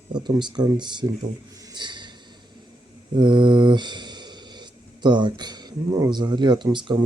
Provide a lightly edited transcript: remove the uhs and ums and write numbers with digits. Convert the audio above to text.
Atom Scan Simple. Так, ну, взагалі Atom Scan.